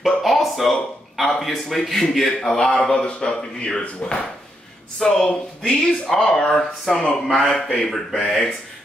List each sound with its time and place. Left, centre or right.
0.0 s a sound: centre
1.2 s a man's voice: centre; by 4.2 s left
4.9 s a man's voice: centre